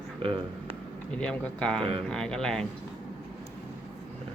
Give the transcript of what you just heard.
เออ Medium ก็กลาง เออ High ก็แรง